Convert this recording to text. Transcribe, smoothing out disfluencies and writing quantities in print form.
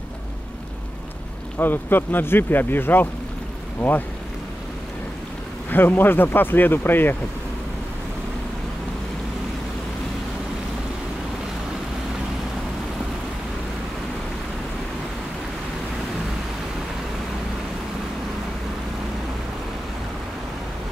Вот кто-то на джипе объезжал. Вот. Можно по следу проехать.